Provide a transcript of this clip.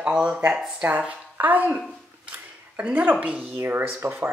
All of that stuff. I mean, that'll be years before